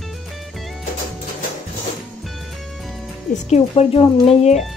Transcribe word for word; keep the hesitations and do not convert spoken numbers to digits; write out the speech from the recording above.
इसके ऊपर जो हमने ये।